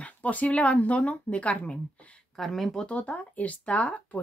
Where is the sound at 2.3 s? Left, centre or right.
Centre.